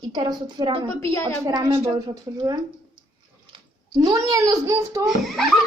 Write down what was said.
I teraz otwieramy. Do popijania jeszcze. Otwieramy, bo już otworzyłem. No nie, no znów to!